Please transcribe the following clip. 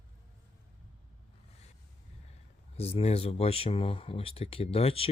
Знизу бачимо ось такий датчик.